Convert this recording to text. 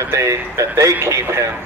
That they keep him.